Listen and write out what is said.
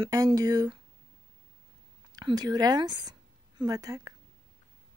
Endurance, chyba tak.